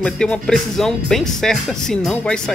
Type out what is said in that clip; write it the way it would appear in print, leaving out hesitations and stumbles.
Vai ter uma precisão bem certa, senão vai sair.